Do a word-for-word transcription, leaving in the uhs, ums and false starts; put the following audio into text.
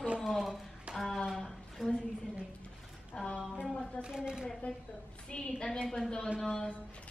Como, ah, ¿cómo se dice? Like, ah, Demostraciones de afecto. Sí, también cuando nos.